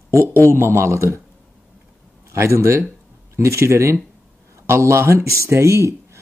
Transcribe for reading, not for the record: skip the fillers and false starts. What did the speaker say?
O olmamalıdır. Aydındır? İndi fikir verin. Allahın istəyi.